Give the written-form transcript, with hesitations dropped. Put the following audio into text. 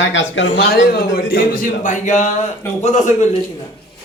আজকাল আরে বাবা, ডিম সিম ভাইগা কথা সে করলে না।